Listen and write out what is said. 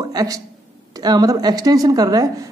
मतलब एक्सटेंशन कर रहा है।